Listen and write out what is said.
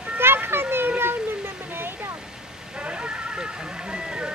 Kijk, gaan die naar beneden.